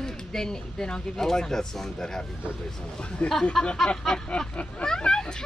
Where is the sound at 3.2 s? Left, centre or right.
Left.